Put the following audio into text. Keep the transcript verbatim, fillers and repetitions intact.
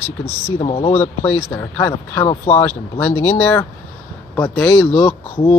You can see them all over the place. They're kind of camouflaged and blending in there, but they look cool.